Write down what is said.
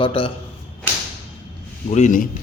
ঘুরিয়ে নিই।